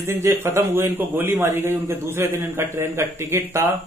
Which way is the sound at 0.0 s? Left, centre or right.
Right.